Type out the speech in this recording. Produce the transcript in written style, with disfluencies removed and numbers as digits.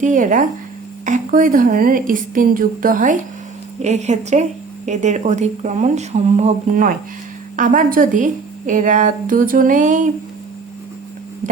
এরা একই ধরনের স্পিন যুক্ত হয়, এক্ষেত্রে এদের অধিক্রমণ সম্ভব নয়। আবার যদি এরা দুজনেই